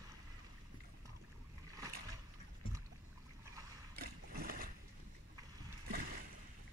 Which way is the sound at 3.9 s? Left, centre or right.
Right.